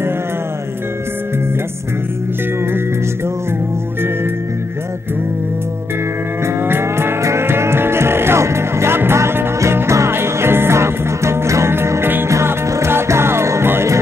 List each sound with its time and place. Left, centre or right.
6.4 s music: right
12.3 s music: right